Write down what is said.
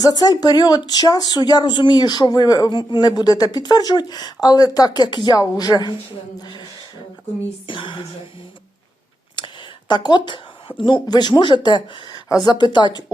За цей період часу, я розумію, що ви не будете підтверджувати, але так як я вже Не член нашої ж комісії бюджетної. Так от, ну ви ж можете запитати.